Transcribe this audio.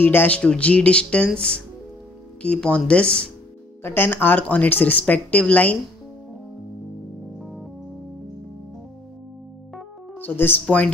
G dash to G distance, keep on this. Cut an arc on its respective line. So this point